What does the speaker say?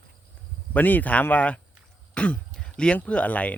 บัดนี้ถามว่า เลี้ยงเพื่ออะไร